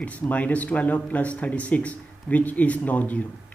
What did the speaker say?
It's minus 12 plus 36, which is non-zero.